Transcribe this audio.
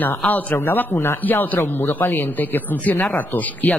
A otra una vacuna y a otra un muro caliente que funciona a ratos y a